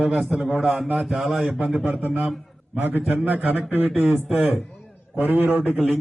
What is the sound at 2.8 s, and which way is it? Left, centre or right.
A man's voice, right.